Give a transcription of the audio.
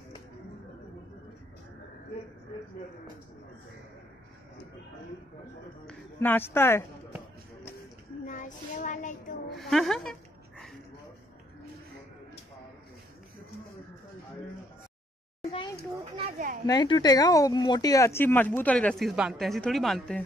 नाचता है। नाचने वाला ही तो होगा। कहीं टूट ना जाए। नहीं टूटेगा, वो मोटी अच्छी मजबूत वाली रस्सी से बांधते हैं, ऐसी थोड़ी बांधते हैं।